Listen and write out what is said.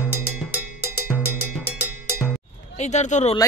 इधर तो रोला।